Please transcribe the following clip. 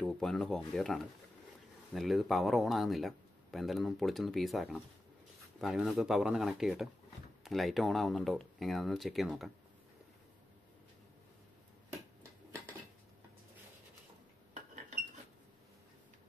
2.1 home തിയേറ്ററാണ്. നിലവിൽ ഇത് power on ആകുന്നില്ല. അപ്പോൾ എന്തായാലും ഒന്ന് പൊളിച്ചൊന്ന് പീസാക്കണം. അപ്പോൾ ആദ്യമേ നമുക്ക് പവർ ഒന്ന് കണക്ട് ചെയ്തിട്ട് ലൈറ്റ് ഓൺ ആവുന്നുണ്ടോ എങ്ങനെയാണെന്ന് ചെക്ക് ചെയ്ത് നോക്കാം.